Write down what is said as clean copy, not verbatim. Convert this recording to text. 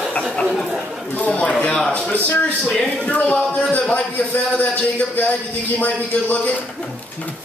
Oh my gosh. But seriously, any girl out there that might be a fan of that Jacob guy, do you think he might be good looking?